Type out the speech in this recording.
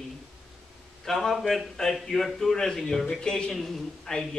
Come up with your tourism, your vacation idea.